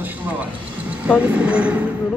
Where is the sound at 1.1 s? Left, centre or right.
Centre.